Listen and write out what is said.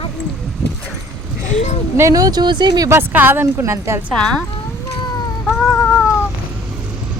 నేను చూసి మీ బస్ కాదనుకున్నాను తెలుసా.